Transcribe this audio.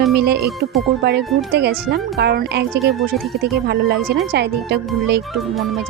মিলে একটু পুকুর পাড়ে ঘুরতে গেছিলাম, কারণ এক জায়গায় বসে থেকে থেকে ভালো লাগছে না, চারিদিকটা ঘুরলে একটু মন মেজাজ।